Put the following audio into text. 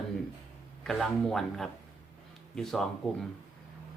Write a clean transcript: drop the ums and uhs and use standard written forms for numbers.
กำลังม่วนครับ อยู่สองกลุ่ม